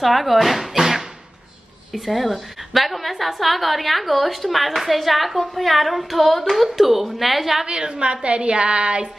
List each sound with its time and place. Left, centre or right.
0.0 s a woman's voice: centre
0.7 s a sound: centre
1.9 s a woman's voice: centre
7.6 s a woman's voice: right